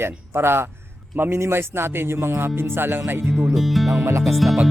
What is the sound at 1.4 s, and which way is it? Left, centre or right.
Speech, right.